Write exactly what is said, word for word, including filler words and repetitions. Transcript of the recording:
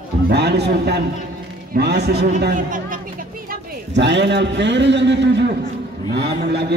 Kembali Sultan, masih Sultan. Zainal Ferry yang dituju, namun lagi.